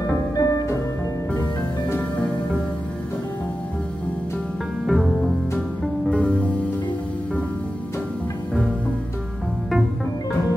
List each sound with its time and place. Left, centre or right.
0.4 s music: left
4.8 s music: centre
6.0 s music: left